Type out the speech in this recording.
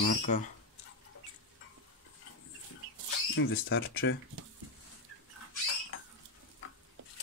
Marka. Wystarczy.